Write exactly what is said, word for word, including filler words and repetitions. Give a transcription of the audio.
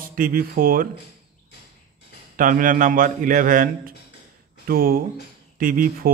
T B four terminal number eleven to T B four.